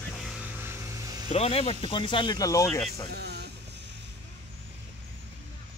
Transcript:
త్రోనే, but కొన్నిసార్లు ఇట్లా లోగా వేస్తాడు.